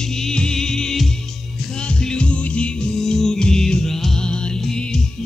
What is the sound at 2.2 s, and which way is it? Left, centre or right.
Music, left.